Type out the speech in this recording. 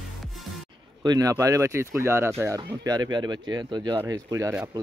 कोई नेपाली बच्चे स्कूल जा रहा था यार, बहुत प्यारे प्यारे बच्चे हैं, तो जा रहे हैं स्कूल जा रहे हैं। आप लोग।